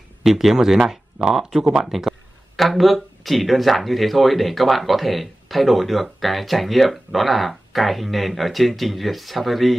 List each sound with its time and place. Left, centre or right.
0.2 s speech: centre